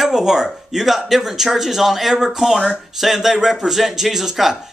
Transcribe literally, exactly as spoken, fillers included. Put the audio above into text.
Everywhere. You got different churches on every corner saying they represent Jesus Christ.